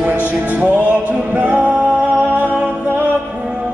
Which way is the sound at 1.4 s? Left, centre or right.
Right.